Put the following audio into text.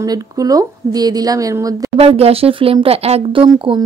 অমলেটগুলো দিয়ে দিলাম এর মধ্যে। এবার গ্যাসের ফ্লেমটা একদম কমিয়ে।